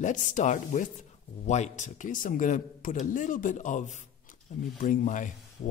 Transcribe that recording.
Let's start with white. Okay, so I'm going to put a little bit of, let me bring my